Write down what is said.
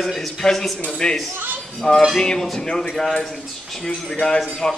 His presence in the base, being able to know the guys and schmooze with the guys and talk.